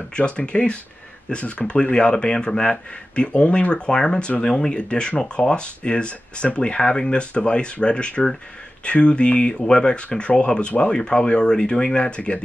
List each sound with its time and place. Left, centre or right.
0.1 s speech: left